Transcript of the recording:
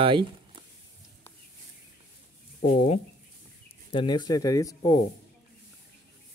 I, O. The next letter is O.